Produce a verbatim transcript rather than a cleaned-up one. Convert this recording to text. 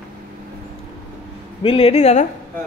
বিল ready দাদা?